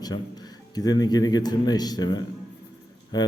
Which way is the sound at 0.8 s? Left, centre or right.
Centre.